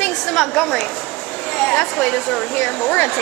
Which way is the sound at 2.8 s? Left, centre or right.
Left.